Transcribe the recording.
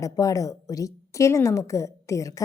കടപ്പാട് ഒരിക്കലും നമുക്ക് തീർക്കാൻ.